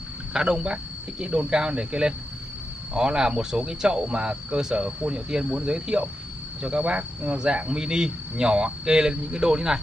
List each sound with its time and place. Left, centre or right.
0.3 s speech: centre